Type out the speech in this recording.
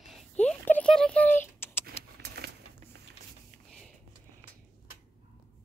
Here, kitty, kitty, kitty.